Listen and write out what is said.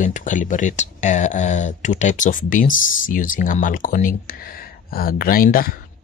Going to calibrate two types of beans using a Mahlkonig grinder.